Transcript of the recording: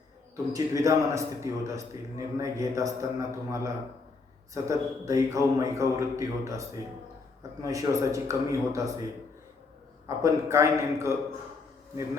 तुमची द्विधा मनस्थिती होत असतील, निर्णय घेत असताना तुम्हाला सतत दहीखाऊ मैखाऊ वृत्ती होत असेल, आत्मविश्वासाची कमी होत असेल, आपण काय नेमकं निर्णय.